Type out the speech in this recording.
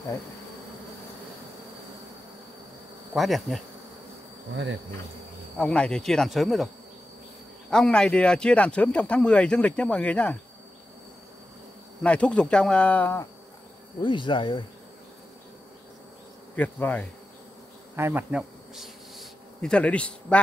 Đấy. Quá đẹp nhỉ. Quá đẹp. Ông này thì chia đàn sớm nữa rồi. Ông này thì chia đàn sớm trong tháng 10 dương lịch nhé mọi người nhá. Này thúc giục trong úi giời ơi. Tuyệt vời. Hai mặt nhộng. Như thế là đi ba.